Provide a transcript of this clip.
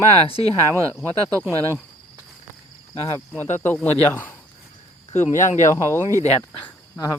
มา4-5 มื้อหัวตะตกมื้อหนึ่ง นะครับหัวตะตกมื้อเดียว คือมอย่างเดียวเขาบ่มีแดดนะครับ